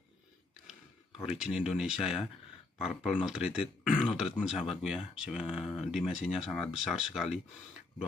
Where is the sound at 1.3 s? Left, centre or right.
Centre.